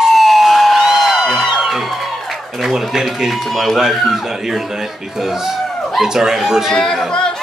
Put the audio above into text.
Yeah, hey. And I want to dedicate it to my wife who's not here tonight because it's our anniversary tonight.